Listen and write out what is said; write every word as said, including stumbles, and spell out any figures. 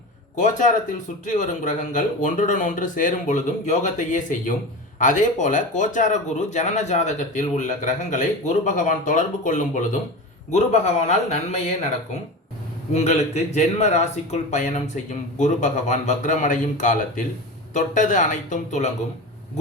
கோச்சாரத்தில் சுற்றி வரும் கிரகங்கள் ஒன்றுடன் ஒன்று சேரும் பொழுதும் யோகத்தையே செய்யும். அதே போல கோச்சார குரு ஜனன ஜாதகத்தில் உள்ள கிரகங்களை குரு பகவான் தொடர்பு கொள்ளும் பொழுதும் குரு பகவானால் நன்மையே நடக்கும். உங்களுக்கு ஜென்ம ராசிக்குள் பயணம் செய்யும் குரு பகவான் வக்ரமடையும் காலத்தில் தொட்டது அனைத்தும் துலங்கும்.